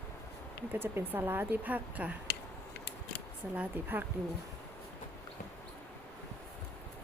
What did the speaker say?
นี่ก็จะเป๋นศาลาตี้พักค่ะ ศาลาตี้พักอยู่